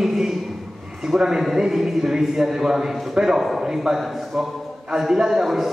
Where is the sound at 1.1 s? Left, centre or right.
Centre.